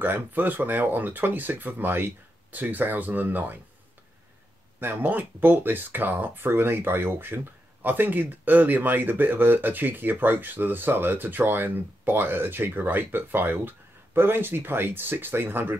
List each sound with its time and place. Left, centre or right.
0.0 s speech: right
4.7 s speech: right